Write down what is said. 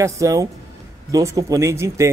Ação dos componentes internos.